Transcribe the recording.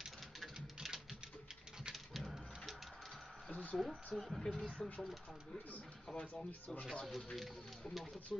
Also so erkennt man es dann schon halbwegs, aber jetzt auch nicht so stark. Aber nicht so gut wie Und noch dazu.